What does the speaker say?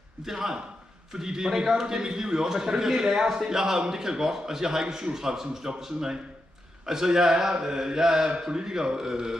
Det har jeg. Fordi det er mit liv jo også. Så kan du ikke lige lære os det? Men det kan jeg godt. Altså, jeg har ikke et 37 timers job ved siden af. Altså, jeg er politiker.